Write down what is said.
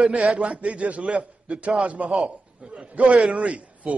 And they act like they just left the Taj Mahal. Go ahead and read.